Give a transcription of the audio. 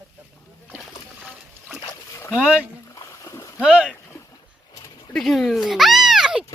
Hei. Hei.